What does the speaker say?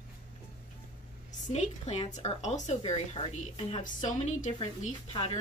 Snake plants are also very hardy and have so many different leaf patterns.